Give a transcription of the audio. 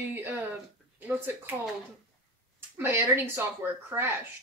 What's it called? My editing software crashed.